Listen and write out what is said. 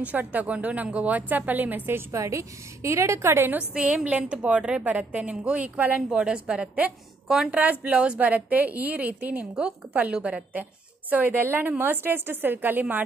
Shot ತಗೊಂಡು ನಮ್ಗೆ ವಾಟ್ಸಪ್ಪಲ್ಲಿ ಮೆಸೇಜ್ ಮಾಡಿ. ಎರಡು ಕಡೆನೂ ಸೇಮ್ ಲೆಂತ್ ಬಾರ್ಡ್ರೇ ಬರುತ್ತೆ ನಿಮಗೂ, equal and borders ಬರುತ್ತೆ, ಕಾಂಟ್ರಾಸ್ಟ್ ಬ್ಲೌಸ್ ಬರುತ್ತೆ, ಈ ರೀತಿ ನಿಮಗೂ ಪಲ್ಲು ಬರುತ್ತೆ. So ಇದೆಲ್ಲಾನು mercerised ಸಿಲ್ಕಲ್ಲಿ.